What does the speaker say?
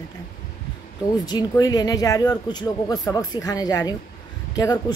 है। तो उस जिन को ही लेने जा रही हूँ और कुछ लोगों को सबक सिखाने जा रही हूँ कि अगर कुछ।